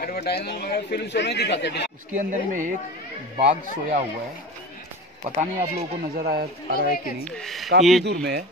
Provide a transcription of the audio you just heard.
Advertisement film show नहीं दिखाते। उसके अंदर में एक बाघ सोया हुआ है, पता नहीं आप लोगों को नजर आ रहा है कि नहीं, काफी दूर में है।